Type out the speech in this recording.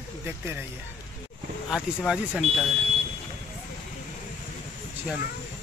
देखते रहिए। आतिशबाजी सेंटर। चलो।